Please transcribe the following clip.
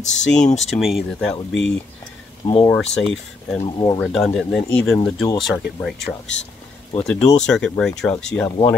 It seems to me that that would be more safe and more redundant than even the dual circuit brake trucks. With the dual circuit brake trucks, you have one